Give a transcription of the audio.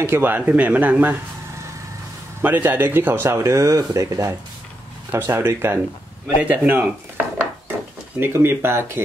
งเขียวหวานพี่แม่มานั่งมา มาเด้อจ้าเด้อ กินข้าวเช้าเด้อ ผู้ใดก็ได้ ข้าวเช้าด้วยกัน มาเด้อจ้าพี่น้อง นี่ก็มีปลาเข็ง